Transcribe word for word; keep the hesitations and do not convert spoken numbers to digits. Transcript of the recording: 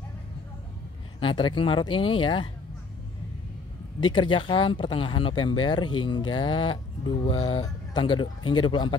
Nah, trekking Marot ini ya dikerjakan pertengahan November hingga dua tanggal hingga dua puluh empat.